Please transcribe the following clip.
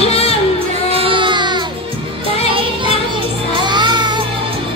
Muhammad.